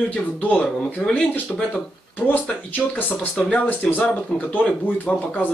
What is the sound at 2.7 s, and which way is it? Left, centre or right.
A man's voice, left.